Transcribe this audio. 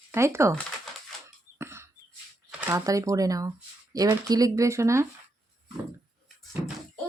তাই তো? তাড়াতাড়ি পড়ে নাও। এবার কি লিখবে সোনা?